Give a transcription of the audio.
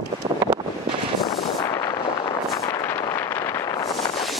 (no speech)